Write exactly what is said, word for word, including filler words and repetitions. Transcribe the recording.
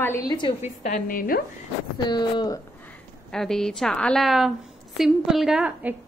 వాళ్ళ ఇల్లు చూపిస్తాను నేను. సో అది చాలా సింపుల్గా.